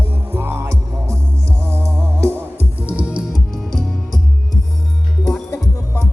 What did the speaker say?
อายบอนซอน ก่อนจะคือปัง